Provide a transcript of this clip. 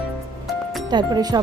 তারপরে সব।